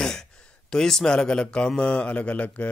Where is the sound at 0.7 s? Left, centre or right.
Centre.